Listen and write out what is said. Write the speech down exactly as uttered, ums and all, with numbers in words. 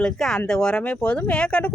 அந்த உரமே போதும். மேற்கொண்டு.